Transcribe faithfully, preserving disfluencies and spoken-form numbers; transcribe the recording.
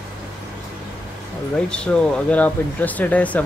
Right, सो अगर आप interested है।